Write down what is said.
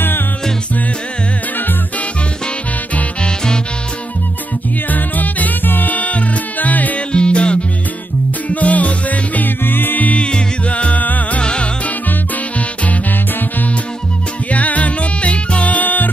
De ser. Ya no te importa el camino de mi vida. Ya no te importa.